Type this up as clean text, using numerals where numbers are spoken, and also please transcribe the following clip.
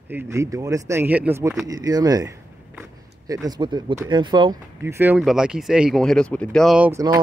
He doing his thing, hitting us with the, you know what I mean? Hitting us with the info, you feel me? But like he said, he gonna hit us with the dogs and all.